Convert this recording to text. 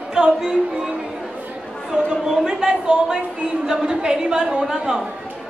कभी भी नहीं। So the moment I saw my scene, जब मुझे पहली बार रोना था।